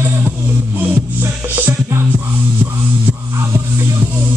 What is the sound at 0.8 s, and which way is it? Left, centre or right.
Music, right.